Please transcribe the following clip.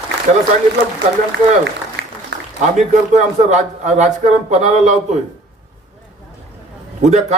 त्याला सांगितलं, कल्याणकर, आम्ही करतोय, आमचं राजकारण पणाला लावतोय, उद्या काय?